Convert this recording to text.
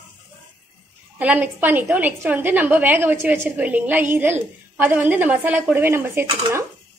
நல்லா மிக்ஸ் பண்ணிட்டோம். நெக்ஸ்ட் வந்து நம்ம வேக வச்சு வச்சிருக்கோம் இல்லைங்களா ஈரல், அதை வந்து இந்த மசாலா கூடவே நம்ம சேர்த்துக்கலாம்.